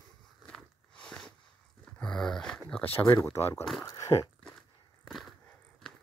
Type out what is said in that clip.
なんか喋ることあるかな。